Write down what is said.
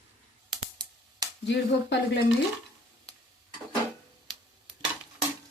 జీడిపప్పు పలుకులండి.